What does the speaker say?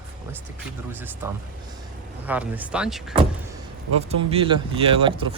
Ось такий, друзі, стан. Гарний станчик в автомобіля, є.